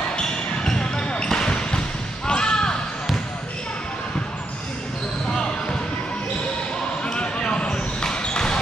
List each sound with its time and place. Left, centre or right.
0.7 s basketball bounce: left
7.1 s basketball bounce: left